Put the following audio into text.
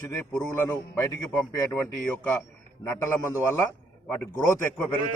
పురుగులను బయటికి పంపేటువంటి ఈ యొక్క నట్టల మందు వల్ల వాటి గ్రోత్ ఎక్కువ పెరుగుతుంది.